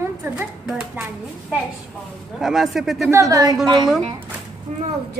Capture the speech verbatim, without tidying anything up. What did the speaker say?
Bunun tadı böğürtlenli. beş oldu. Hemen sepetimizi dolduralım. Bunu alacağım.